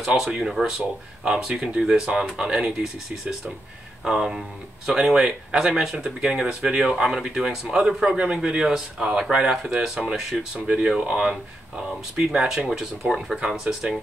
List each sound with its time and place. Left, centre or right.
0.0 s speech: centre